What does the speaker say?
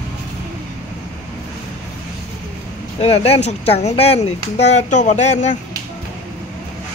Đây là đen sọc trắng đen thì chúng ta cho vào đen nhá.